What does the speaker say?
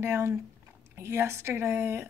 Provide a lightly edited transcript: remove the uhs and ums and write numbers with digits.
Down yesterday,